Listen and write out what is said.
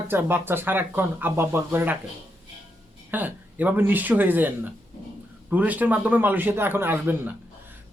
বাচ্চা সারাক্ষণ আব্বা আব্বা করে ডাকে। হ্যাঁ, এভাবে নিঃস্ব হয়ে যায় না। ট্যুরিস্টের মাধ্যমে মালয়েশিয়াতে এখন আসবেন না।